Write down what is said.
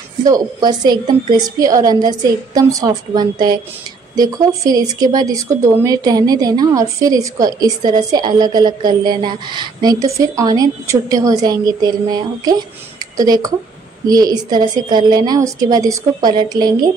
मतलब ऊपर से एकदम क्रिस्पी और अंदर से एकदम सॉफ्ट बनता है। देखो फिर इसके बाद इसको 2 मिनट रहने देना और फिर इसको इस तरह से अलग अलग कर लेना, नहीं तो फिर ऑनियन छुट्टे हो जाएंगे तेल में। ओके, तो देखो ये इस तरह से कर लेना है। उसके बाद इसको पलट लेंगे।